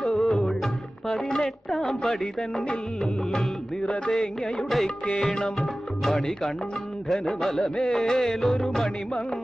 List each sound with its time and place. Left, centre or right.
0.0 s music: centre
1.9 s speech: centre
3.0 s music: centre
3.8 s music: left
4.1 s music: centre
7.6 s speech: centre
7.9 s music: centre